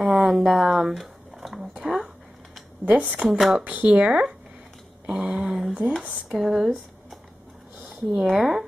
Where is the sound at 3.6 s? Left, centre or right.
Right.